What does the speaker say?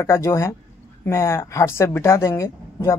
का जो है मैं हार्ट से बिठा देंगे, जो आप।